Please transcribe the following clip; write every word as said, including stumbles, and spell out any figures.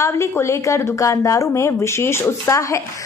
दीपावली को लेकर दुकानदारों में विशेष उत्साह है।